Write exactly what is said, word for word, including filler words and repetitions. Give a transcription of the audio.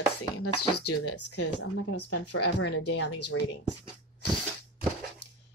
Let's see. Let's just do this because I'm not gonna spend forever and a day on these readings.